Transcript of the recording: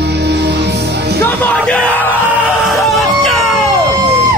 Come on, girls! Let's go!